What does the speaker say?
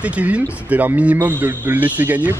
C'était Kevin, c'était un minimum de le laisser gagner.